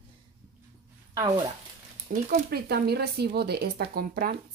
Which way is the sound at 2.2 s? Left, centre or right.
Right.